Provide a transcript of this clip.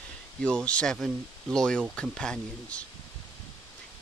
Your seven loyal companions.